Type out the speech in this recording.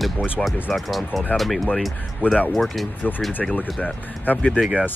At boycewatkins.com called How to Make Money Without Working. Feel free to take a look at that. Have a good day, guys.